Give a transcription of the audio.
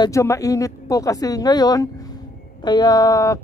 Medyo mainit po kasi ngayon, kaya.